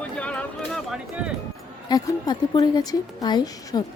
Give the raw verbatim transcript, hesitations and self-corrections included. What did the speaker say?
এখন পাতে পড়ে গেছে পায়েস।